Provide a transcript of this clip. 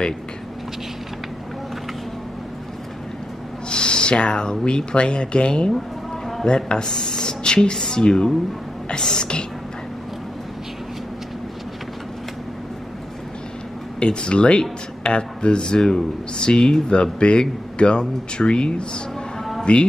Shall we play a game? Let us chase you escape. It's late at the zoo. See the big gum trees? These